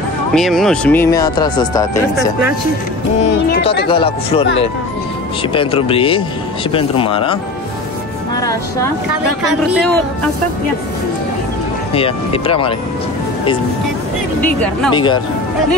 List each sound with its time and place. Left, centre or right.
0.3 s speech: centre
3.4 s speech: left
3.8 s speech: centre
11.9 s speech: centre
14.6 s speech: centre